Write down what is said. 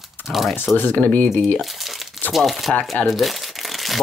Alright, so this is going to be the 12th pack out of this.